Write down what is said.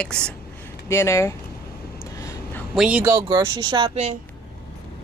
Dinner. When you go grocery shopping,